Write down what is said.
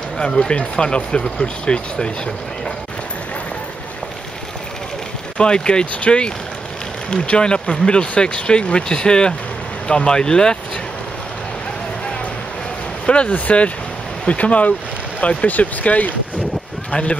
And we'll be in front of Liverpool Street Station. Bridegate Street, we join up with Middlesex Street, which is here on my left. But as I said, we come out by Bishopsgate and